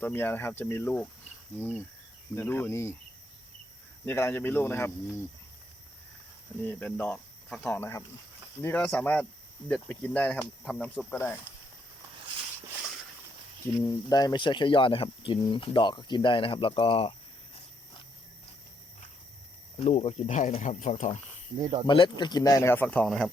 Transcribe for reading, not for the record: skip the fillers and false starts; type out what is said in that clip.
ตัวเมียนะครับ จะมีลูก นี่มีลูกนี่ นี่กำลังจะมีลูกนะครับ นี่ นี่เป็นดอกฟักทองนะครับ นี่ก็สามารถเด็ดไปกินได้นะครับทำน้ำซุปก็ได้ กินได้ไม่ใช่แค่ยอดนะครับ กินดอกก็กินได้นะครับ แล้วก็ ลูกก็กินได้นะครับ ฟักทอง นี่ดอก เมล็ดก็กินได้นะครับ ฟักทองนะครับ